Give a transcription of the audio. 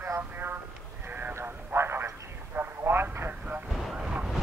Out there, and flying on a G71, 10 seconds.